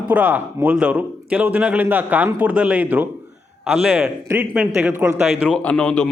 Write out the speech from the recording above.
ಕಾನ್ಪುರ ಮೂಲದವರು. ಕೆಲವು ದಿನಗಳಿಂದ ಕಾನ್ಪುರದಲ್ಲೇ ಇದ್ದರು, ಅಲ್ಲೇ ಟ್ರೀಟ್ಮೆಂಟ್ ತೆಗೆದುಕೊಳ್ತಾ ಇದ್ರು ಅನ್ನೋ ಒಂದು.